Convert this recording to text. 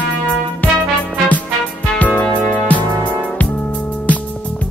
(no speech)